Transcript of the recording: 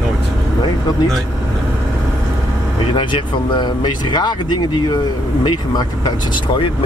Nooit. Nee, dat niet? Nee. Als je nou zegt van de meest rare dingen die je meegemaakt hebt tijdens het strooien, het